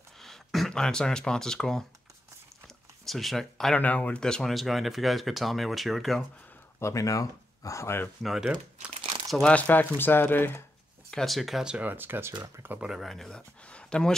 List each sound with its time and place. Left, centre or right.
0.2 s speech: centre
3.1 s speech: centre
3.7 s speech: left
4.2 s speech: centre
6.8 s speech: left
8.2 s speech: centre
9.4 s speech: centre
11.1 s speech: centre
11.7 s speech: right
13.0 s speech: centre
13.7 s a sound: centre